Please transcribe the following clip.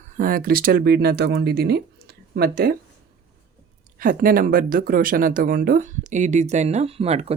Crystal ಬೀಡನ್ನ ತೊಗೊಂಡಿದ್ದೀನಿ. ಮತ್ತು 10ನೇ ನಂಬರ್ದು ಕ್ರೋಶನ ತೊಗೊಂಡು ಈ ಡಿಸೈನ್ನ ಮಾಡ್ಕೊ.